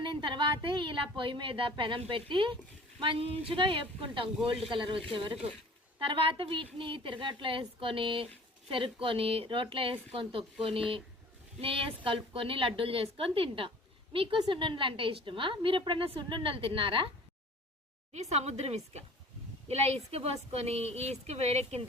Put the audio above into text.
తర్వాతే ఇలా పొయ్యి మీద పెనం పెట్టి మంచిగా వేపుకుంటాం గోల్డ్ కలర్ వచ్చే వరకు. తర్వాత వీటిని తిరగట్లో వేసుకొని చెరుక్కొని రోట్లో వేసుకొని తొక్కుకొని నెయ్యి వేసి కలుపుకొని లడ్డూలు చేసుకొని తింటాం. మీకు సున్నుండలు అంటే ఇష్టమా? మీరు ఎప్పుడన్నా సున్నుండలు తిన్నారా? ఇది సముద్రం ఇసుక. ఇలా ఇసుక పోసుకొని ఈ ఇసుక వేడెక్కిన.